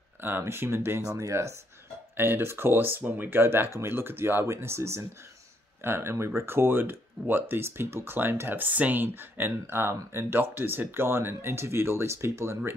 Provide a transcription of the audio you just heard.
human being on the earth. And of course, when we go back and we look at the eyewitnesses and we record what these people claim to have seen, and doctors had gone and interviewed all these people and written